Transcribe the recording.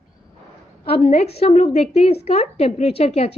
अब नेक्स्ट हम लोग देखते हैं इसका टेम्परेचर क्या।